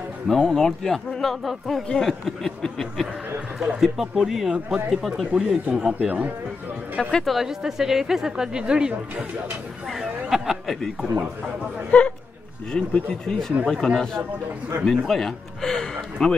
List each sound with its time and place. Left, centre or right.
0.3 s speech: centre
3.5 s speech: centre
5.9 s speech: right
7.0 s speech: centre
7.3 s speech: centre
9.8 s a sound: centre
11.9 s a man's voice: left
13.2 s speech: centre